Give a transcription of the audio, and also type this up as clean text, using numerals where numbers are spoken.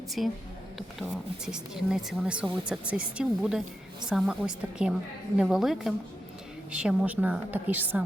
Тобто ці стільниці, вони совуються. Цей стіл буде саме ось таким невеликим. Ще можна такий ж самий.